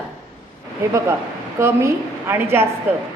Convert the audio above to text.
हे बघा, कमी आणि जास्त.